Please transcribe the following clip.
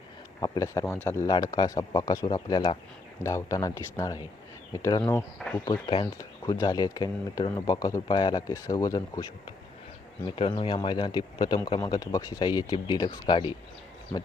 आपल्या सर्वांचा लाडका असा बकासूर आपल्याला धावताना दिसणार आहे. मित्रांनो, खूपच फॅन्स खुश झाले आहेत, कारण मित्रांनो, बकासूर पळायला की सर्वजण खुश होतात. मित्रांनो, या मैदानातील प्रथम क्रमांकाचं बक्षीस आहे HF deluxe गाडी. मग.